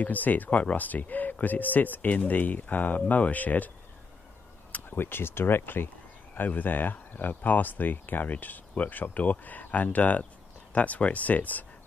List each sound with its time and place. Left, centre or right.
0.0 s speech: left
4.8 s speech: left
5.6 s speech: left